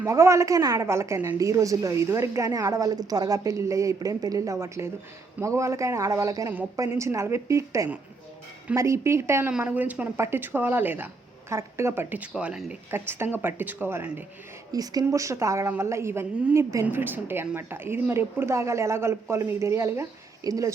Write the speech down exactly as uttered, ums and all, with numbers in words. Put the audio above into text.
మగవాళ్ళకైనా ఆడవాళ్ళకైనా అండి. ఈ రోజుల్లో ఇదివరకు కానీ ఆడవాళ్ళకి త్వరగా పెళ్ళిళ్ళు అయ్యాయి, ఇప్పుడేం పెళ్ళిళ్ళు అవ్వట్లేదు. మగవాళ్ళకైనా ఆడవాళ్ళకైనా ముప్పై నుంచి నలభై పీక్ టైం. మరి ఈ పీక్ టైంలో మన గురించి మనం పట్టించుకోవాలా లేదా? కరెక్ట్గా పట్టించుకోవాలండి, ఖచ్చితంగా పట్టించుకోవాలండి. ఈ స్కిన్ బూస్టర్ తాగడం వల్ల ఇవన్నీ బెనిఫిట్స్ ఉంటాయి అన్నమాట. ఇది మరి ఎప్పుడు తాగాలి, ఎలా కలుపుకోవాలి మీకు తెలియాలిగా. ఇందులో.